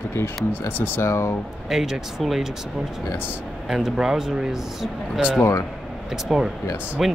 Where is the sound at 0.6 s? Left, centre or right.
Left.